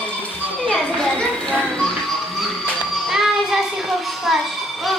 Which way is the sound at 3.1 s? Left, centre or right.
Centre.